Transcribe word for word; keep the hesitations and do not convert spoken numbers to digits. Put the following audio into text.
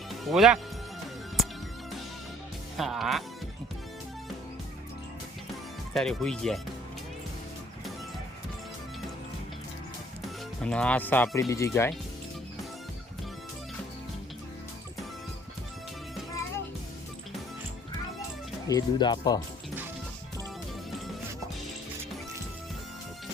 ઊભો થા. હા, તારે હુઈ જાય. અને આ છે આપણી બીજી ગાય. એ દૂધ આપે.